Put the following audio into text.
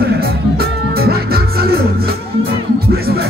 Right hand salute. Respect.